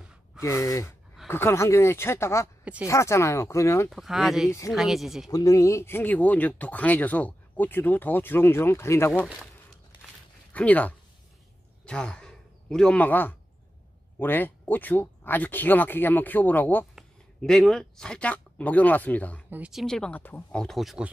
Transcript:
이제 극한 환경에 처했다가 그치. 살았잖아요. 그러면 더 강해지지. 본능이 생기고 이제 더 강해져서 고추도 더 주렁주렁 달린다고 합니다. 자, 우리 엄마가 올해 고추 아주 기가 막히게 한번 키워보라고 냉을 살짝 먹여놓았습니다. 여기 찜질방 같아. 어우, 더워 죽겠어.